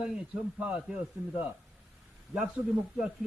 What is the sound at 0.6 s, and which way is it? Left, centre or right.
A man's voice, centre.